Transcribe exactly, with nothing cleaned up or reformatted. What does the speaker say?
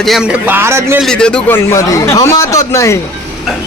એમને બહાર જ મેલ દીધો દુકાનમાંથી, હમાતો જ નહીં.